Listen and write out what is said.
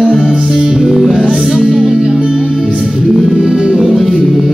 J'adore ton regard.